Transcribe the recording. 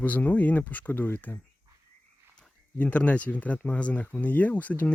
Бузину і не пошкодуєте. В інтернеті, в інтернет-магазинах вони є у садівників.